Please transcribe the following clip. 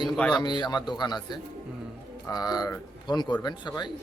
দিনগুলো আমি আমার দোকান আছে, আর ফোন করবেন সবাই।